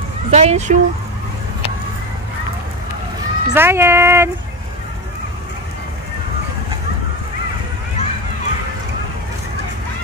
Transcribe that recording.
Zion shoe. Zion!